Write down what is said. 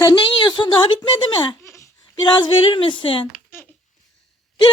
Sen ne yiyorsun? Daha bitmedi mi? Biraz verir misin?